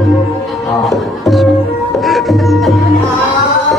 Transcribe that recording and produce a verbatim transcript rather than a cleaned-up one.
Ah.